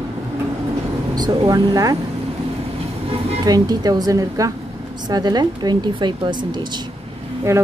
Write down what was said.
So 1,20,000 இருக்கா? So அதில் 25% எவ்வளோ?